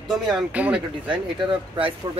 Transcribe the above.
একদমই আনকমন একটা ডিজাইন। এটার প্রাইস পড়বে।